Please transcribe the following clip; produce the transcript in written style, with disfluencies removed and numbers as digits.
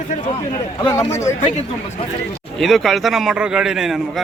ಇದು ಕಳ್ತನ ಮಾಡಿರೋ ಗಾಡಿನೇ ನನ್ನ ಮಗ.